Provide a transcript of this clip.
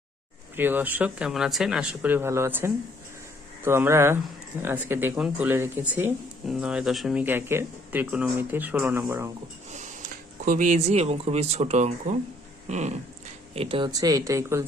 প্রিয় দর্শক, কেমন আছেন? আশা করি ভালো আছেন। তো আমরা আজকে দেখুন তুলে রেখেছি 9.1-এর ত্রিকোণমিতির 16 নম্বর অঙ্ক। খুবই ইজি এবং খুবই ছোট অঙ্ক। এটা হচ্ছে এটা ইকুয়াল।